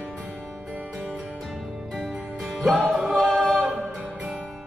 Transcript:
Oh, oh.